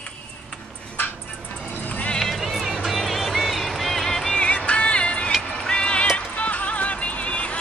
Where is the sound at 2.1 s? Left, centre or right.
Centre.